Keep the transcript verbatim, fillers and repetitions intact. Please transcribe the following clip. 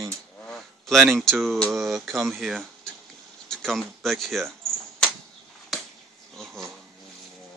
Planning to uh, come here, to, to come back here. Oh.